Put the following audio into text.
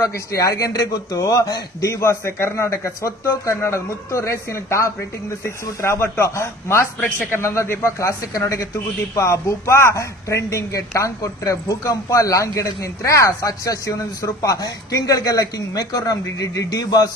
ಇಷ್ಟ ಯಾರಿಗೇನ್ರಿ ಗೊತ್ತು? D boss Karnataka ಸ್ವತ್ತು, ಕನ್ನಡದ ಮುತ್ತು, ರೇಸಿನ top rating 6 foot Robert, mass ಪ್ರೇಕ್ಷಕ ನಂದ ದೀಪ, ಕ್ಲಾಸಿಕ್ ಕನ್ನಡಕ್ಕೆ ತುಗು ದೀಪ, ಭೂಪ, ಟ್ರೆಂಡಿಂಗ್ ಟಾಂಗ್ ಕೊಟ್ರೆ ಭೂಕಂಪ, ಲಾಂಗ್ ಹಿಡಿದ್ ನಿಂತ್ರೆ ಸಾಕ್ಷಾತ್ ಶಿವನಂದ ಸ್ವರೂಪ, ಕಿಂಗ್ಗಳಿಗೆಲ್ಲ ಕಿಂಗ್ ಮೇಕರ್ ನಮ್ ಡಿ ಬಾಸ್.